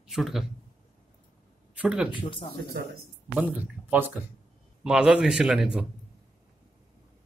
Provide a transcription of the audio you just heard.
Shoot कर, shoot कर, बंद कर, पॉज कर. माझाच घेशील आणि तू.